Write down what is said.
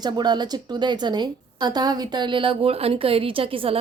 बुडाला चिकटू द्यायचं नाही. आता हा वितळलेला गूळ आणि कैरीच्या किसाला.